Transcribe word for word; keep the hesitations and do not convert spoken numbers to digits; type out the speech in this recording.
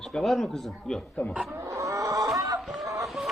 Başka var mı kızım? Yok, tamam.